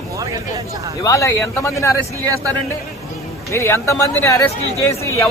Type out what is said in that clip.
ఇవాళ ఎంతమందిని అరెస్టులు చేస్తారండి? మీరు ఎంతమందిని అరెస్టులు చేసి?